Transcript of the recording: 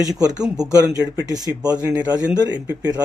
నియోజకవర్గం Buggaram ZPTC Badineni Rajender, MPP.